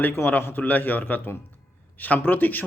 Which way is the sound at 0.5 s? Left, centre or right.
Left.